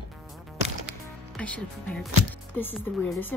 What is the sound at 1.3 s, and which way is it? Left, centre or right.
Speech, centre.